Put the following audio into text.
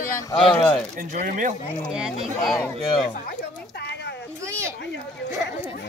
All right. Enjoy your meal. Yeah, thank you. Thank you.